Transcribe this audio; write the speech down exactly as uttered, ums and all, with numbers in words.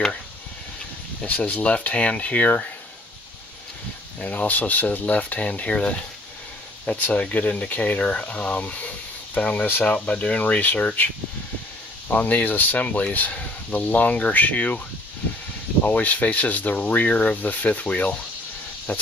It says left hand here, and it also says left hand here. That, that's a good indicator. Um, found this out by doing research. On these assemblies, the longer shoe always faces the rear of the fifth wheel. That's